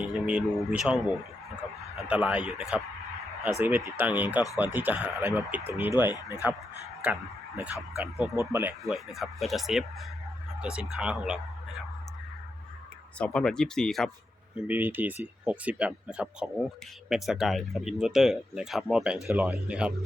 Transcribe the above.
ยังมีรูมีช่องโหว่อยู่นะครับ อันตรายอยู่นะครับ ถ้าซื้อไปติดตั้งเองก็ควรที่จะหาอะไรมาปิดตรงนี้ด้วยนะครับ กันนะครับกันพวกมดแมลงด้วยนะครับ ก็จะ save ตัวสินค้าของเรานะครับ2,000วัตต์24ครับ MPPT 60 แอมป์นะครับของ Max Sky ครับอินเวอร์เตอร์นะครับหม้อแปลงเทอร์ลอยนะครับ